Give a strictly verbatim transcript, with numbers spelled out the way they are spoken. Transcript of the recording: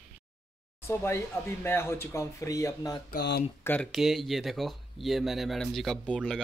सो भाई अभी मैं हो चुका हूँ फ्री अपना काम करके। ये देखो, ये मैंने मैडम जी का बोर्ड लगा।